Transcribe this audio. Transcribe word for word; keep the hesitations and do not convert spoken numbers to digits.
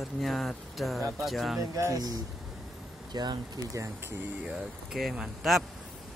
Ternyata jangki, jangki, jangki. Oke, mantap.